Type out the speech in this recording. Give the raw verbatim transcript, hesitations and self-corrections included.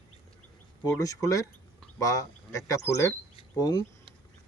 পুরুষ ফুলের বা একটা ফুলের পুং।